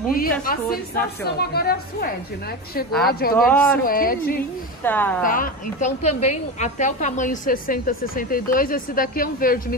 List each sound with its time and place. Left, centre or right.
0.1 s a woman's voice: left
3.4 s speech: centre
3.8 s a woman's voice: left
4.8 s speech: centre
5.2 s a woman's voice: left